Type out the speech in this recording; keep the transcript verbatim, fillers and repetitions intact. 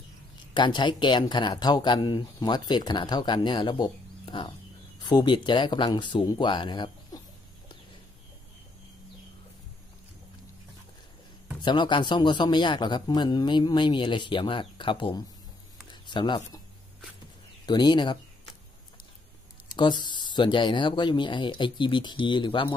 การใช้แกนขนาดเท่ากัน MOSFET ขนาดเท่ากันเนี่ยระบบ full bridge จะได้กำลังสูงกว่านะครับ สำหรับการซ่อมก็ซ่อมไม่ยากหรอกครับมันไม่ไม่มีอะไรเสียมากครับผม สำหรับ ตัวนี้นะครับ ก็ส่วนใหญ่นะครับก็จะมี ไอ จี บี ที หรือว่า